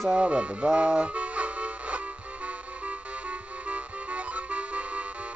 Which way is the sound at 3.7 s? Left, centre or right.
Right.